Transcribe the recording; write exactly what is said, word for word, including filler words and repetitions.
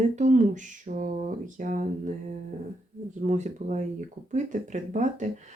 Не тому, що я не в змозі була її купити, придбати.